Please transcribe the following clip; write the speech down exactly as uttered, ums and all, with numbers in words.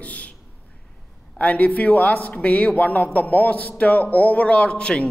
And if you ask me, one of the most uh, overarching